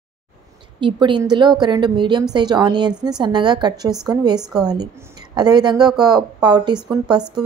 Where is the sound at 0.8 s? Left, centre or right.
Centre.